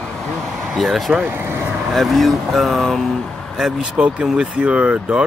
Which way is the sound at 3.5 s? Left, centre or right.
Centre.